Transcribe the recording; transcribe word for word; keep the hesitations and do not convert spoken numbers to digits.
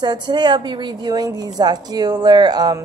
So today I'll be reviewing the Zocular um,